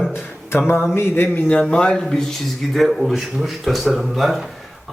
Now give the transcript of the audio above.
Tamamıyla minimal bir çizgide oluşmuş tasarımlar.